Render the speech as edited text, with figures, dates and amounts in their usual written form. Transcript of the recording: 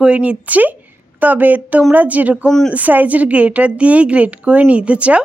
করে নিচ্ছি। তবে তোমরা যেরকম সাইজের গ্রেটার দিয়েই গ্রেট করে নিতে চাও।